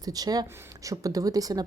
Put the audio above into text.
Тече, щоб подивитися на.